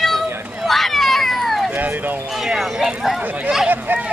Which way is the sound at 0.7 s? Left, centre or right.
Centre.